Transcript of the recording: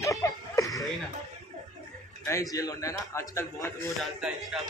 सही ना गाइस, ये लौंडा ना आजकल बहुत वो डालता है इंस्टा।